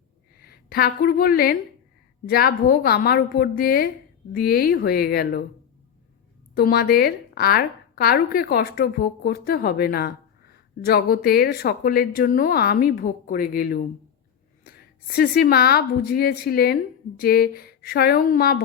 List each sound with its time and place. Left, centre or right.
0.3 s a woman's voice: left
6.6 s a woman's voice: left